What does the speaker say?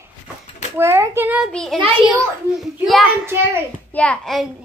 We're gonna be in Now you and Jerry. Yeah, and.